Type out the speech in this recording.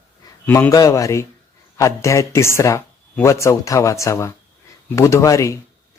मंगळवारी अध्याय तिसरा व चौथा वाचावा. बुधवारी.